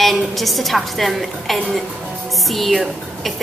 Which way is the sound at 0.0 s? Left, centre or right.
Centre.